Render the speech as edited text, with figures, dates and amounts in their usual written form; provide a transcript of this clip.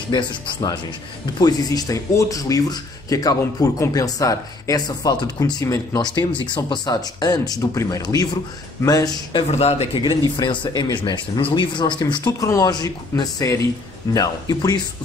Dessas personagens. Depois existem outros livros que acabam por compensar essa falta de conhecimento que nós temos e que são passados antes do primeiro livro, mas a verdade é que a grande diferença é mesmo esta. Nos livros nós temos tudo cronológico, na série não. E por isso